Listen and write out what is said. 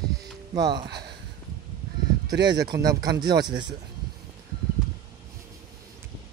まあとりあえずはこんな感じの場所です。